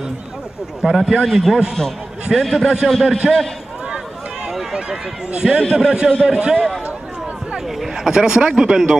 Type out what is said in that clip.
Parafianie głośno. Święty bracie Albercie? Święty bracie Albercie? A teraz rugby będą.